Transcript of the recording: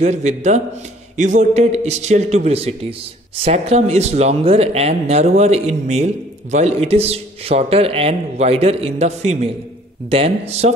With the everted ischial tuberosities. Sacrum is longer and narrower in male, while it is shorter and wider in the female. Then soft